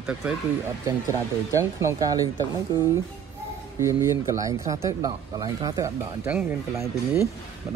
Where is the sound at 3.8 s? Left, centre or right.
Centre.